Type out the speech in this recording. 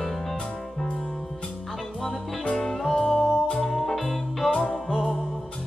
I don't wanna be alone no more.